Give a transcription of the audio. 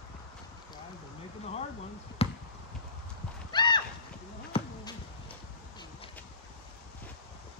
Guys, I'm making the hard ones. Making the hard ones.